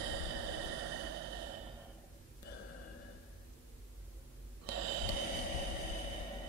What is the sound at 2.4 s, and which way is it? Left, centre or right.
Gasp, left.